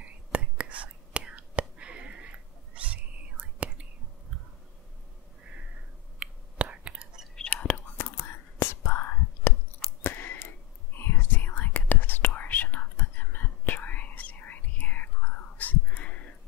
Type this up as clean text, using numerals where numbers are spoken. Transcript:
Very thick, so you can't see like any darkness or shadow on the lens, but you see like a distortion of the image where you see right here it moves.